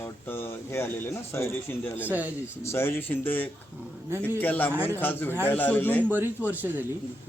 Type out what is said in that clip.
वाटतं हे आलेले ना, सयाजी शिंदे आलेले. सयाजी शिंदे. सयाजी शिंदे नाही, मी इतक्या लांबून खास झाड भेटायला आलेले. शोधून बरीच वर्ष झाली.